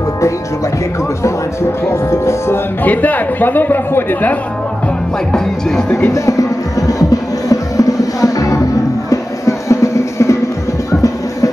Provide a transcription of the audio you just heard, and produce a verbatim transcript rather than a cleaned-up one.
Итак, панно проходит, да? Итак.